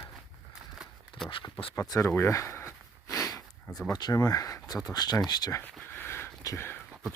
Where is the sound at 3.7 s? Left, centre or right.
Centre.